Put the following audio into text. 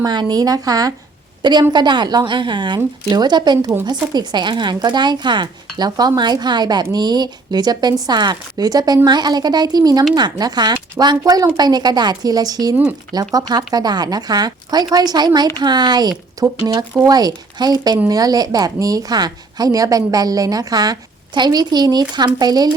มาณนี้นะคะ เตรียมกระดาษรองอาหาร หรือว่าจะเป็นถุงพลาสติกใส่อาหารก็ได้ค่ะ แล้วก็ไม้พายแบบนี้ หรือจะเป็นสาก หรือจะเป็นไม้อะไรก็ได้ที่มีน้ำหนักนะคะ วางกล้วยลงไปในกระดาษทีละชิ้น แล้วก็พับกระดาษนะคะ ค่อยๆใช้ไม้พาย ทุบเนื้อกล้วย ให้เป็นเนื้อเละแบบนี้ค่ะ ให้เนื้อแบนๆเลยนะคะ ใช้วิธีนี้ทำไปเ